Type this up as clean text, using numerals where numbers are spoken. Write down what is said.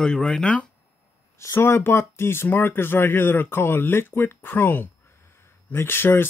Show you right now. So I bought these markers right here that are called LiquidChrome. Make sure it